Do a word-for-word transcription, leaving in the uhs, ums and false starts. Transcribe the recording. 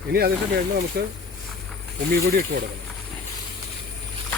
ഇനി അതിന്റെ മേളിൽ നമുക്ക് ഉമ്മിപ്പൊടി ഇട്ട് കൊടുക്കണം.